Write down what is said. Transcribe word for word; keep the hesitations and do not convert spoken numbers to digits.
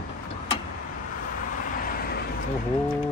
Ого.